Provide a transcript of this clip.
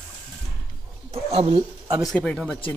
तो अब इसके पेट में बच्चे।